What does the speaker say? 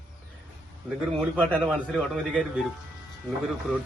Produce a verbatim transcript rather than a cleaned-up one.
എന്തെങ്കിലും ഒരു മൂളിപ്പാട്ട് എന്റെ മനസ്സിൽ ഓട്ടോമാറ്റിക്കായിട്ട് വരും. എന്തെങ്കിലും ഒരു.